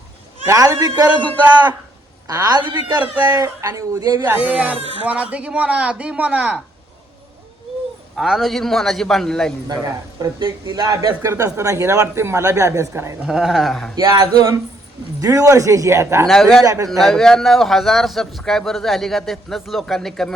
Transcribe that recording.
काल बी करत होता, आज बी करताय आणि उद्या बी असं. ए यार, मोना दे की मोना दे मोना. अनुजी मोनाची भांडण लागली. बघा, प्रत्येक तिला अभ्यास करत असताना हिला वाटते मला बी अभ्यास करायला. ही अजून 1.5 वर्षाची आहे आता, तरी अभ्यास करायला. 99,000 सबस्क्रायबर झाली का तिथनच लोकांनी कमेंट.